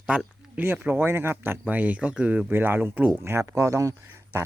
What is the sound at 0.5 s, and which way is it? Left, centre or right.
Speech, right.